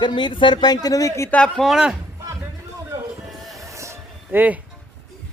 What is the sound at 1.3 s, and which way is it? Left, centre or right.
Speech, left.